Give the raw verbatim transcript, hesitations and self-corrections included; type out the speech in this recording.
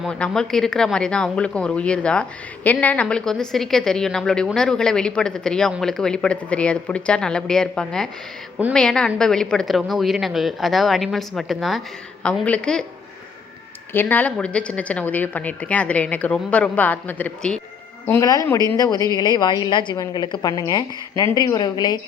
நமக்கு இருக்கிற மாதிரி தான் அவங்களுக்கும் ஒரு உயிர் தான். என்ன, நம்மளுக்கு வந்து சிரிக்க தெரியும், நம்மளுடைய உணர்வுகளை வெளிப்படுத்த தெரியும், அவங்களுக்கு வெளிப்படுத்த தெரியாது. பிடிச்சா நல்லபடியாக இருப்பாங்க. உண்மையான அன்பை வெளிப்படுத்துகிறவங்க உயிரினங்கள், அதாவது அனிமல்ஸ் மட்டும்தான். அவங்களுக்கு என்னால் முடிஞ்ச சின்ன சின்ன உதவி பண்ணிகிட்ருக்கேன். அதில் எனக்கு ரொம்ப ரொம்ப ஆத்ம திருப்தி. உங்களால் முடிந்த உதவிகளை வாயில்லா ஜீவன்களுக்கு பண்ணுங்கள். நன்றி உறவுகளே.